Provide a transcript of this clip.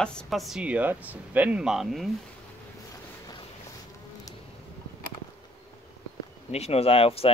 Was passiert, wenn man nicht nur auf